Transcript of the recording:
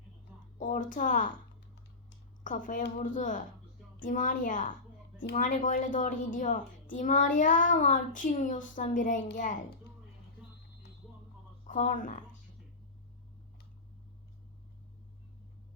Orta. Kafaya vurdu. Di Maria. Di Maria gole doğru gidiyor. Di Maria, Marquinhos'tan bir engel. Korner.